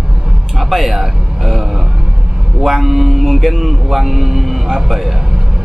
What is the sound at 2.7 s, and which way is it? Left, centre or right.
Speech, centre.